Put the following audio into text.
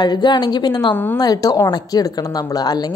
കഴുകുകയാണെങ്കിൽ പിന്നെ നന്നായിട്ട് ഉണക്കിയെടുക്കണം നമ്മൾ, അല്ലെങ്കിൽ.